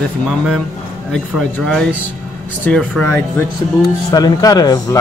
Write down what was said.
Δεν θυμάμαι. Egg fried rice, stir fried vegetables. Στα ελληνικά, ρε.